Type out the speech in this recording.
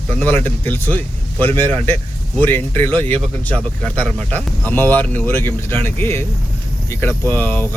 అంటే మీకు తెలుసు, పొలిమేర అంటే ఊరి ఎంట్రీలో ఏ పక్క నుంచి ఆ పక్క కడతారనమాట. అమ్మవారిని ఊరేగించడానికి ఇక్కడ ఒక